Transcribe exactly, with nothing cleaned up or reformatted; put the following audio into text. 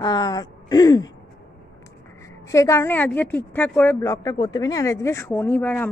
সে কারণে আজকে ঠিকঠাক করে ব্লগটা করতে পারিনি। আর আজকে শনিবার।